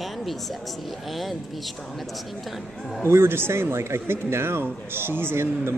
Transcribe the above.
Can be sexy and be strong at the same time. Well, we were just saying, like, I think now she's in the